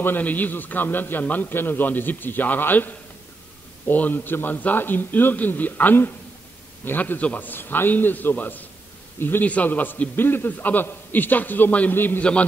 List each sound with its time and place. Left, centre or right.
0.0 s a man's voice: left
12.2 s a man's voice: left